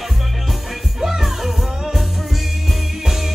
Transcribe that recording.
Run free.